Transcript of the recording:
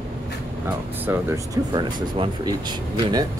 Oh, so there's two furnaces, one for each unit.